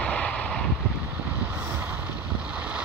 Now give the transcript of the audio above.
(no speech)